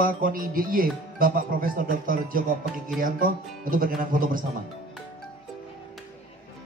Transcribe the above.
KONI DIY Bapak Profesor Dr. Joko Pekik Irianto untuk berkenan foto bersama.